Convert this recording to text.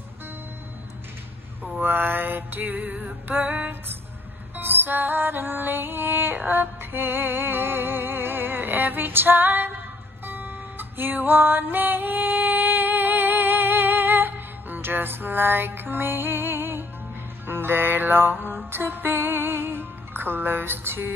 Why do birds suddenly appear every time you are near? Just like me, they long to be close to.